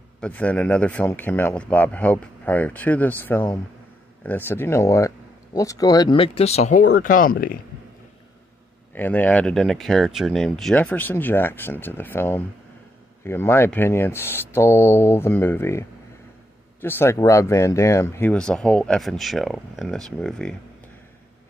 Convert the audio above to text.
But then another film came out with Bob Hope prior to this film, and they said, you know what? Let's go ahead and make this a horror comedy. And they added in a character named Jefferson Jackson to the film, who, in my opinion, stole the movie. Just like Rob Van Dam, he was the whole effing show in this movie.